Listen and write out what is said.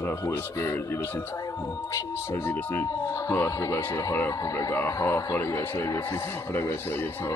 Holy Spirit, you listen.